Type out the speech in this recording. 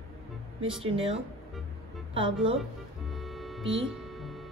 Mr. Nil, Pablo, B.